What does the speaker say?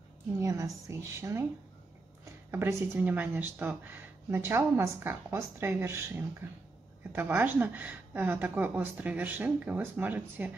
Ненасыщенный. Обратите внимание, что начало мазка острая вершинка. Это важно. Такой острой вершинкой вы сможете